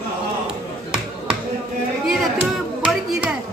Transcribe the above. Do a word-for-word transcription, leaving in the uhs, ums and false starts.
কি রে তুই বড়ি কি রে?